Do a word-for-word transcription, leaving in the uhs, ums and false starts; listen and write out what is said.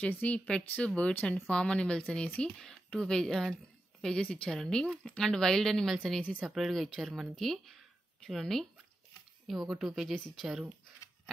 వచ్చేసి pets, birds and farm animals అనేసి two page pages ఇచ్చారండి. And wild animals అనేసి సపరేట్గా ఇచ్చారు మనకి. చూడండి, ఒక టూ పేజెస్ ఇచ్చారు.